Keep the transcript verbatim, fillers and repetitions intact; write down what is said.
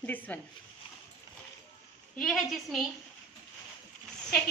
This one ये है जिसमें।